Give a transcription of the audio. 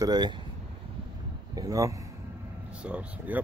Today, you know? So, yep.